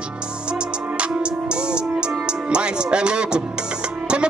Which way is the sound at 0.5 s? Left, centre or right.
Right.